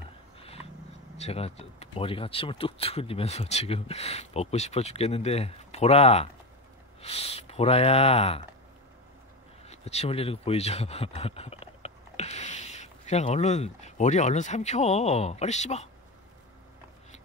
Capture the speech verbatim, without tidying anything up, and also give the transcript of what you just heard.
제가 머리가 침을 뚝뚝 흘리면서 지금 먹고 싶어 죽겠는데, 보라, 보라야, 침 흘리는 거 보이죠? 그냥 얼른 머리 얼른 삼켜. 빨리 씹어.